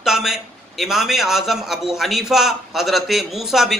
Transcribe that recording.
में इमाम आज़म अबू हनीफा हज़रत मूसा बिन।